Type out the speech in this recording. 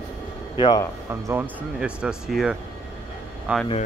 Ja, ansonsten ist das hier eine